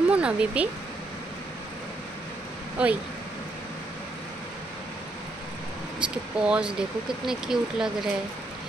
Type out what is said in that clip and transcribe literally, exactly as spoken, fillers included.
ना बेबी, ओए इसके पॉज देखो कितने क्यूट लग रहे हैं।